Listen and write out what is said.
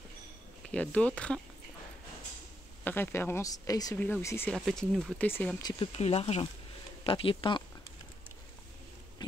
Il y a d'autres références. Et celui-là aussi, c'est la petite nouveauté, c'est un petit peu plus large. Papier peint.